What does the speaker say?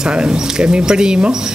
Saben que es mi primo.